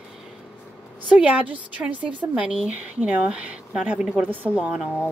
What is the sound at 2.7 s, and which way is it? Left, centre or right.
A woman's voice, right.